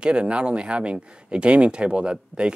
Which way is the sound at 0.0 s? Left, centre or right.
Right.